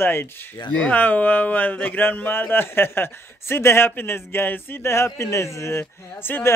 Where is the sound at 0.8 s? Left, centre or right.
Left.